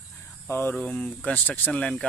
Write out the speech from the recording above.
और construction line का।